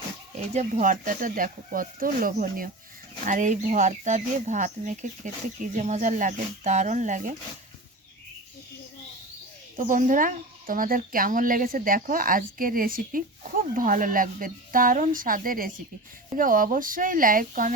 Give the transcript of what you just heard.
এই যে ভর্তাটা দেখো কত লোভনীয়, আর এই ভর্তা দিয়ে ভাত মেখে খেতে কী যে মজা লাগে, দারুণ লাগে। তো বন্ধুরা, তোমাদের কেমন লেগেছে দেখো আজকের রেসিপি, খুব ভালো লাগবে, দারুণ স্বাদের রেসিপি। অবশ্যই লাইক কমেন্ট।